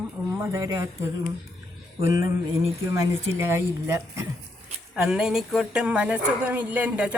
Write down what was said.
ഉമ്മ തരാത്തതും ഒന്നും എനിക്ക് മനസ്സിലായില്ല. അന്നെനിക്കൊട്ടും മനസ്സുഖമില്ലെന്റെ.